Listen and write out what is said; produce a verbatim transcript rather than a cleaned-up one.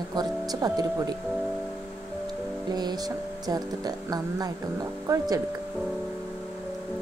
കുറച്ച് പത്തിരിപ്പൊടി ലേശം ചേർത്തിട്ട് നന്നായിട്ടൊന്ന് കുഴച്ചെടുക്കുക.